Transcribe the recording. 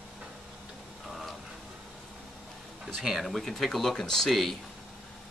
His hand, and we can take a look and see.